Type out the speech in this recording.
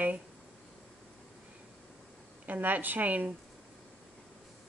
And that chain.